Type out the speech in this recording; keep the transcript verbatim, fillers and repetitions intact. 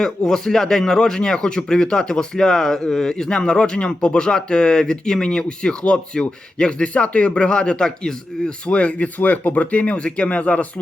У Василя день народження. Я хочу привітати Василя е, із днем народження, побажати від імені усіх хлопців, як з десятої бригади, так і з е, своїх, від своїх побратимів, з якими я зараз служу.